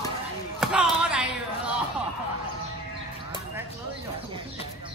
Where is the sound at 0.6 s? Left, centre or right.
Centre.